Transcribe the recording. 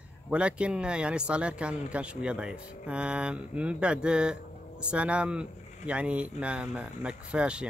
ولكن يعني ال salaire كان شوية ضعيف. من بعد سنة يعني ما كفاش.